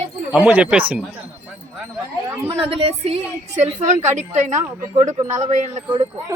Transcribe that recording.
అమ్ము చెప్పేసింది. అమ్మను వదిలేసి సెల్ ఫోన్కి అడిక్ట్ అయిన ఒక కొడుకు, 40 ఏళ్ళ కొడుకు.